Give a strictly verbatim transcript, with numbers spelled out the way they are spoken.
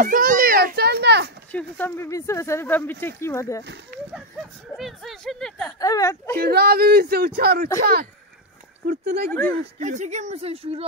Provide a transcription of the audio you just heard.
Söylüyor sen de. Şimdi sen bir binsene, seni ben bir çekeyim hadi. Binsin şimdi de. Evet. Şükrü abi binse uçar uçar. Fırtına gidiyormuş gibi. Çekin misin Şükrü?